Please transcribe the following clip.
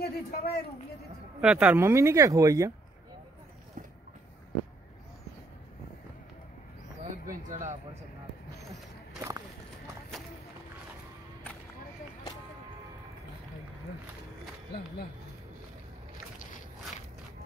અરે તાર મમ્મીની ક્યાં ખોવાઈ ગયા? ચડાવવા પડશે. લા.